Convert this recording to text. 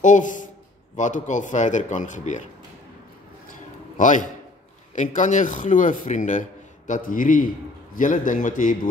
Of wat ook al verder kan gebeur. Hai, en kan jy glo, vriende, dat hierdie hele ding wat jy hier bo